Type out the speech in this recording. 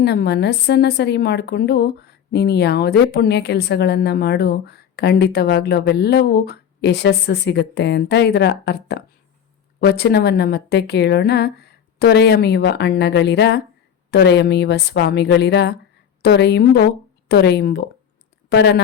ನಿನ್ನ ಮನಸ್ಸನ್ನು ಸರಿ ಮಾಡಿಕೊಂಡು ನೀನು ಯಾವುದೇ ಪುಣ್ಯ ಕೆಲಸಗಳನ್ನು ಮಾಡು, ಖಂಡಿತವಾಗ್ಲೂ ಅವೆಲ್ಲವೂ ಯಶಸ್ಸು ಸಿಗುತ್ತೆ ಅಂತ ಇದರ ಅರ್ಥ. ವಚನವನ್ನು ಮತ್ತೆ ಕೇಳೋಣ. ತೊರೆಯ ಮೀವ ಅಣ್ಣಗಳಿರ, ತೊರೆಯ ಮೀವ ಸ್ವಾಮಿಗಳಿರ, ತೊರೆಯಿಂಬೋ ತೊರೆಯಿಂಬೋ ಪರನ.